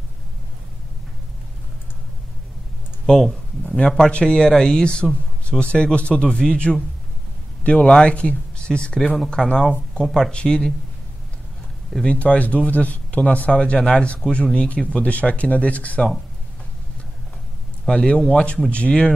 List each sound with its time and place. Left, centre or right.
3.1 s speech: centre
10.0 s speech: centre
10.3 s speech: centre
12.0 s speech: left
13.7 s speech: centre
14.3 s speech: left
17.9 s speech: left